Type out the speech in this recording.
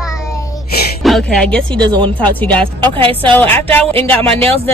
Okay, I guess he doesn't want to talk to you guys. Okay, so after I went and got my nails done,